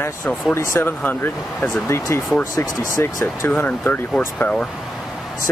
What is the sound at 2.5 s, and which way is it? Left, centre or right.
Speech, left.